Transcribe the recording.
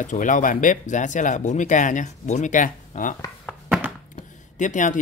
Chổi lau bàn bếp giá sẽ là 40k nhá, 40k. Đó. Tiếp theo thì.